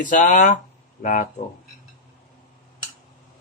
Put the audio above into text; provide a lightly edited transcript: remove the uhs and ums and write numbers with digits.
Sa plato.